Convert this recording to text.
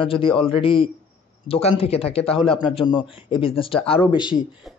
যদি অলরেডি দোকান থেকে থাকে তাহলে আপনার জন্য এই বিজনেসটা আরও বেশি।